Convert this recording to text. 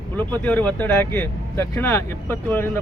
ಕುಲಪತಿಯವರಿಗೆ ಒತ್ತಡ ಹಾಕಿ ತಕ್ಷಣ 27ರಿಂದ.